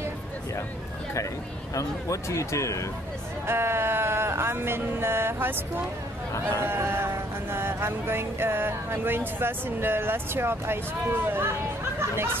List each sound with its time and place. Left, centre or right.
1.8 s speech: left
3.4 s speech: right
6.6 s speech: right